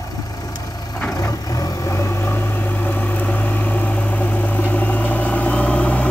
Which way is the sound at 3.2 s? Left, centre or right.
Left.